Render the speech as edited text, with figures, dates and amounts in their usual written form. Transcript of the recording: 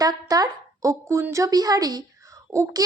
Doctor ও কুঞ্জবিহারী উকি।